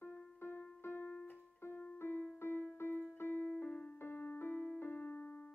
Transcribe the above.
(no speech)